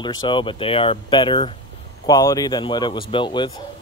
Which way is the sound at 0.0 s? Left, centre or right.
Centre.